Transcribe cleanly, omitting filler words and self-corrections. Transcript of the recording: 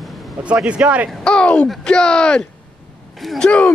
Looks like he's got it. Oh, God! 2